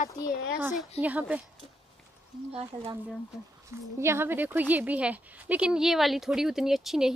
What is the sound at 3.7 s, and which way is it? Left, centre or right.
A woman's voice, centre.